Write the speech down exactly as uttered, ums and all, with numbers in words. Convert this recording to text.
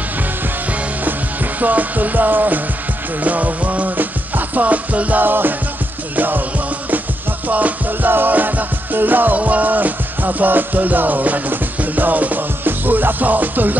He fought the law, the law won. I fought the law, the law won. I fought the law and the law won. I fought the law and the law won. Well, I fought the law.